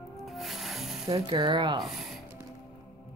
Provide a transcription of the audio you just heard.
Good girl.